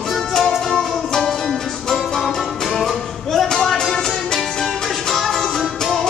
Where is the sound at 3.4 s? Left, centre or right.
Centre.